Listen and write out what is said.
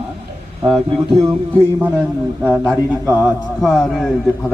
그리고 퇴임하는 날이니까 축하를 이제 받아.